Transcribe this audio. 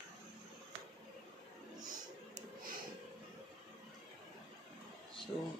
So.